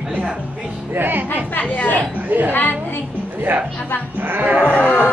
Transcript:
Iya. Pak. Iya. Iya. Nih. Iya. Abang.